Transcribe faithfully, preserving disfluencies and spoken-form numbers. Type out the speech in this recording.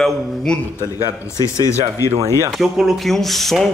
É o Uno, tá ligado? Não sei se vocês já viram aí, ó. Que eu coloquei um som.